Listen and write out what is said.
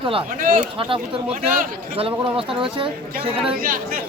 এই 6টা বুথের মধ্যে জলমগ্ন অবস্থা রয়েছে। সেখানে।